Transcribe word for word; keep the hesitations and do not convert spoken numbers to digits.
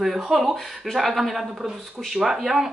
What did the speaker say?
W haulu, że Aga mnie na ten produkt skusiła. Ja mam